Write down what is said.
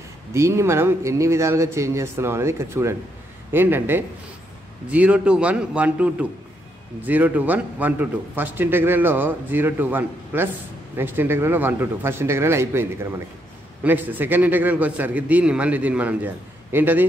దీన్ని మనం ఎన్ని విధాలుగా చేంజ్ చేస్తున్నాం అనేది ఇక్కడ చూడండి. ఏంటంటే 0 to 1 1 to 2, 0 to 1 1 to 2. First ఇంటగ్రల్లో 0 to 1 plus next ఇంటగ్రల్లో 1 to 2. First integral అయిపోయింది ఇక్కడ మనకి. నెక్స్ట్ సెకండ్ ఇంటగ్రల్కి వచ్చేసరికి దీన్ని మళ్ళీ దీన్ని మనం చేయాలి. ఏంటది?